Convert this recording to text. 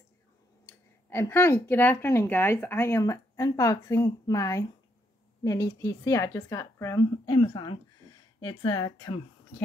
And hi, good afternoon, guys. I am unboxing my mini PC I just got from Amazon. It's a